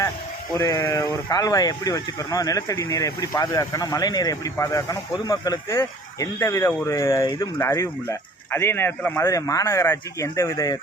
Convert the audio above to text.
ஒரு ஒரு கால்வாயை எப்படி வச்சுக்கிறணும், நிலத்தடி நீரை எப்படி பாதுகாக்கணும், மழை நீரை எப்படி பாதுகாக்கணும், பொதுமக்களுக்கு எந்தவித ஒரு இதுவும் இல்லை, அறிவும் இல்லை. அதே நேரத்தில் மதுரை மாநகராட்சிக்கு எந்தவித